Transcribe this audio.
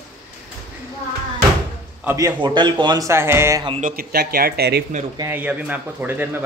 अब ये होटल कौन सा है, हम लोग कितना क्या टैरिफ में रुके हैं, ये अभी मैं आपको थोड़ी देर में।